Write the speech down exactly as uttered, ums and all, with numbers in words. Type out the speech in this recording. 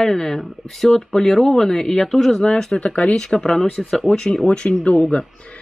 Все отполированное, и я тоже знаю, что это колечко проносится очень-очень долго.